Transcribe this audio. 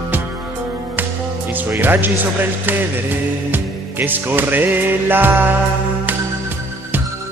I suoi raggi sopra il Tevere che scorre là.